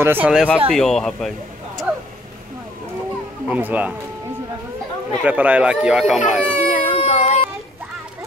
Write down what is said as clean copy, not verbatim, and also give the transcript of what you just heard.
Agora só leva a pior, rapaz. Vamos lá. Vou preparar ela aqui, ó, acalmar ela.